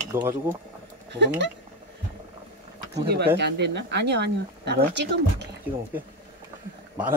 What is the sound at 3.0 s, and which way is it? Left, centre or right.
Speech, right.